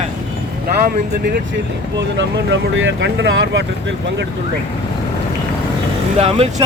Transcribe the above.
நாம் இந்த நிகழ்ச்சியில் இப்போது நம்முடைய கண்டன ஆர்ப்பாட்டத்தில் பங்கெடுத்துள்ளோம். இந்த அமித்ஷா.